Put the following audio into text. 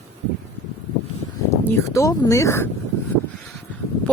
Ніхто в них.